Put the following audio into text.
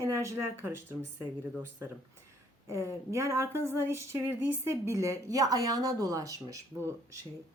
Enerjiler karıştırmış sevgili dostlarım. Yani arkanızdan iş çevirdiyse bile ya ayağına dolaşmış bu şey.